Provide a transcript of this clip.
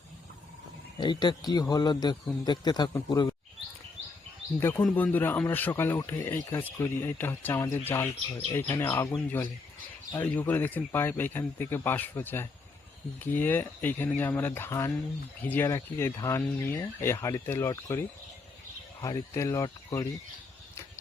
এইটা কি হলো দেখুন, দেখতে থাকুন পুরো। দেখুন বন্ধুরা, আমরা সকালে উঠে এই কাজ করি। এইটা হচ্ছে আমাদের জাল ঘর, এইখানে আগুন জ্বলে। আর এই উপরে দেখছেন পাইপ, এইখান থেকে বাষ্প যায় গিয়ে এইখানে যে আমরা ধান ভিজিয়ে রাখি, এই ধান নিয়ে এই হাঁড়িতে লট করি, হাঁড়িতে লট করি।